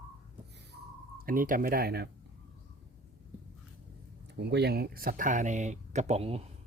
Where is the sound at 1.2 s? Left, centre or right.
Right.